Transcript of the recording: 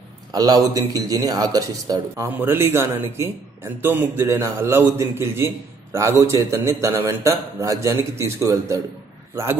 అల్లావుద్దీన్ ఖిల్జీని ఆకర్షిస్తాడు. ఆ మురళీగానానికి ఎంతో ముగ్ధుడైన అల్లావుద్దీన్ ఖిల్జీ రాఘవ్ చేతన్ని తన వెంట రాజ్యానికి తీసుకువెళ్తాడు.